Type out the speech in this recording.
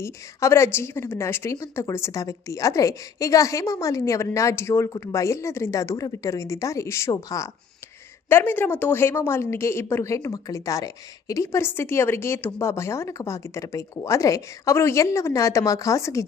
ಅವರ ಜೀವನವನ್ನ ಶ್ರೀಮಂತಗೊಳಿಸಿದ ವ್ಯಕ್ತಿ. ಆದರೆ ಈಗ ಹೇಮಾ ಮಾಲಿನಿ ಅವರನ್ನ ಡಿಯೋಲ್ ಕುಟುಂಬ ಎಲ್ಲದರಿಂದ ದೂರವಿಟ್ಟರು ಎಂದಿದ್ದಾರೆ ಶೋಭಾ. ಧರ್ಮೇಂದ್ರ ಮತ್ತು ಹೇಮಾ ಮಾಲಿನಿಗೆ ಇಬ್ಬರು ಹೆಣ್ಣು ಮಕ್ಕಳಿದ್ದಾರೆ. ಇಡೀ ಪರಿಸ್ಥಿತಿ ಅವರಿಗೆ ತುಂಬಾ ಭಯಾನಕವಾಗಿದ್ದಿರಬೇಕು. ಆದರೆ ಅವರು ಎಲ್ಲವನ್ನ ತಮ್ಮ ಖಾಸಗಿ